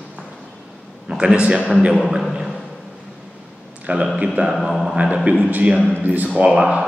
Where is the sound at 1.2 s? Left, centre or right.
Right.